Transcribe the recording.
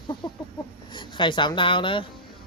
ไข่สามดาวนะ